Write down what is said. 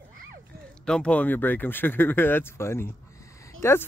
Don't pull him, you break him, Sugar Bear. That's funny. That's